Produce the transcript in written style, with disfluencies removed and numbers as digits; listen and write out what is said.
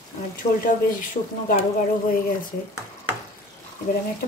আর ঝোলটাও বেশ শুকনো গাঢ় গাঢ় হয়ে গেছে। এবার আমি একটা